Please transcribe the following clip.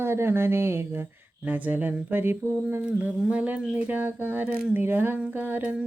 കാരണനേക നചലൻ Paripoornan Nirmalan നിരാകാരൻ നിരഹങ്കാരൻ.